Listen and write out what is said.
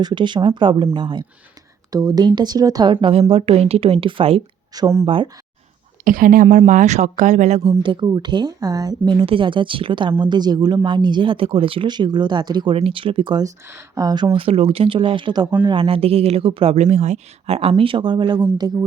ফটোশ্যুটের সময় প্রবলেম না হয়। তো দিনটা ছিল 3 November 2025, সোমবার। এখানে আমার মা সকালবেলা ঘুম থেকে উঠে মেনুতে যা যা ছিল তার মধ্যে যেগুলো মা নিজের হাতে করেছিল সেগুলো তাড়াতাড়ি করে নিচ্ছিলো, because সমস্ত লোকজন চলে আসলে তখন রান্নার দিকে গেলে খুব প্রবলেমই হয়। আর আমি সকালবেলা ঘুম থেকে।